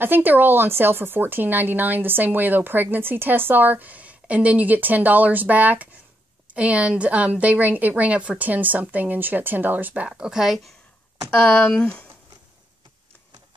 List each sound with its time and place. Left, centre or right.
0.0 s speech: right
10.0 s speech: centre
11.2 s speech: left
11.7 s speech: left